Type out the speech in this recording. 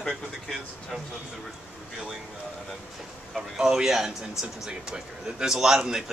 Quick with the kids in terms of the revealing and then covering up? Oh yeah, and sometimes they get quicker. There's a lot of them they play.